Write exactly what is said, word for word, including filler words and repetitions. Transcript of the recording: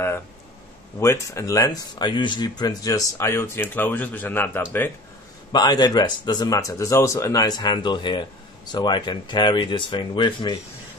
Width and length. I usually print just I O T enclosures, which are not that big, but I digress, doesn't matter. There's also a nice handle here, so I can carry this thing with me.